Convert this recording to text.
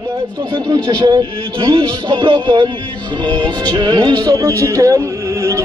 Skoncentrujcie się. Miś z obrotem. Miś z obrocikiem.